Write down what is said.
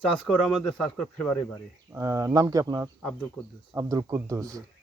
চাষ করে আমাদের চাষ করে ফেভারে বাড়ি। নাম কি আপনার? আব্দুল কুদ্দুস। আব্দুল কুদ্দুস। জি।